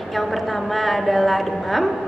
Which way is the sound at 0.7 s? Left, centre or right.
Centre.